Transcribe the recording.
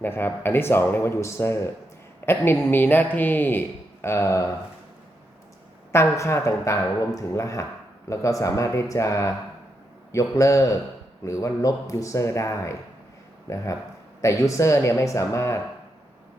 นะครับ อันที่ 2 เรียกว่า user admin มีหน้าที่ ตั้งค่าต่างๆ รวมถึงรหัส แล้วก็สามารถที่จะ ยกเลิกหรือว่าลบ user ได้ นะครับ แต่ user เนี่ยไม่สามารถ